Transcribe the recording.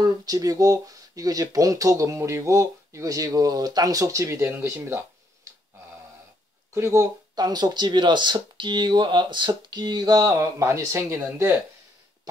집이고 이것이 봉토 건물이고 이것이 그 땅속 집이 되는 것입니다. 그리고 땅속 집이라 습기가 많이 생기는데.